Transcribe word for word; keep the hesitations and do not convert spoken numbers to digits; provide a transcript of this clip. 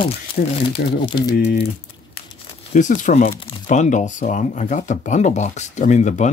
Oh shit, I gotta open the... This is from a bundle, so I'm, I got the bundle box. I mean, the bundle.